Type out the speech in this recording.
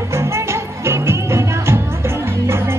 धड़क के देना।